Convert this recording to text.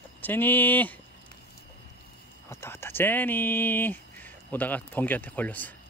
제니 왔다 왔다. 제니 오다가 번개한테 걸렸어.